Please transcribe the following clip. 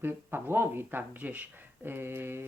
Pawłowi tak gdzieś.